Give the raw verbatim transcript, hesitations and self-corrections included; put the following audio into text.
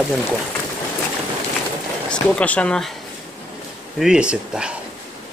Сколько ж она весит-то?